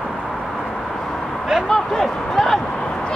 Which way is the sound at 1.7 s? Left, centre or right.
Centre.